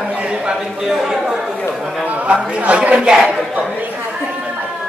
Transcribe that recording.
ขออยู่เป็นแก่